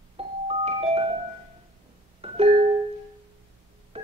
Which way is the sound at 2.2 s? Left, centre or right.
Centre.